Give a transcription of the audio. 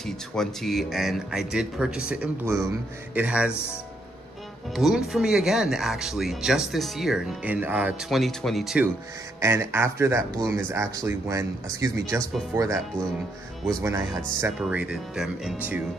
20, and I did purchase it in bloom. It has bloomed for me again, actually, just this year in 2022. And after that bloom is actually when, excuse me, just before that bloom was when I had separated them into